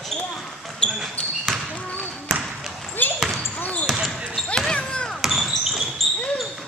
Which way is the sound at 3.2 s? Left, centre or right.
Centre.